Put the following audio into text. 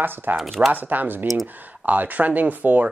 Racetams. Racetams being trending for